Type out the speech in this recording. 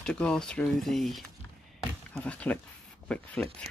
To go through the, have a quick flip through.